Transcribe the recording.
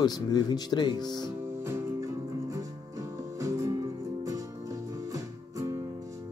2023.